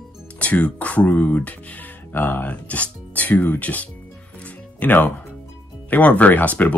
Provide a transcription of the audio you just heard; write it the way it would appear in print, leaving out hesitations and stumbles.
Too crude, you know, they weren't very hospitable.